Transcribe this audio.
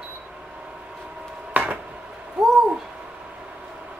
Woo!